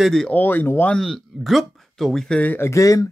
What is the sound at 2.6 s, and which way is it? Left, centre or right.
Speech, left.